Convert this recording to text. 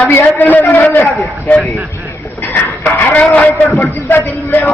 அது ஏற்கனவே சரி. ஆறாம் வாய்ப்பாடு படிச்சிருந்தா தெரியுமில்ல.